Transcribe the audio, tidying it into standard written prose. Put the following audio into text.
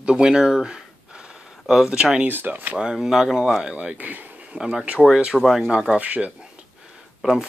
The winner of the Chinese stuff. I'm not gonna lie, like, I'm notorious for buying knockoff shit. But I'm